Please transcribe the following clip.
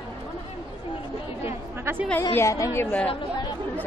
Oke, makasih banyak. Iya, thank you, Mbak.